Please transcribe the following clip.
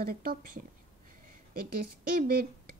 Correct option. It is a bit.